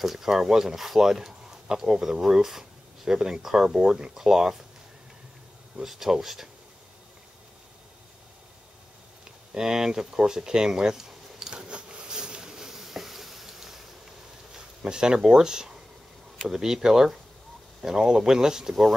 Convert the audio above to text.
Because the car was in a flood up over the roof, so everything cardboard and cloth was toast. And of course it came with my centerboards for the B-pillar and all the windlass to go